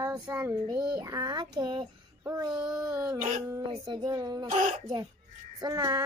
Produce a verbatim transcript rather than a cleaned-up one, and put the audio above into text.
रोशन भी आंखें हुई, नन्हे से दिल ने जब सुना।